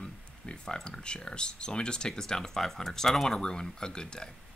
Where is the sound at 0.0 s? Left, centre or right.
Left.